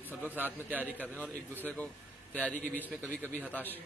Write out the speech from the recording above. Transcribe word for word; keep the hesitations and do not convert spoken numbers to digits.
सब लोग साथ में तैयारी कर रहे हैं और एक दूसरे को तैयारी के बीच में कभी कभी हताश।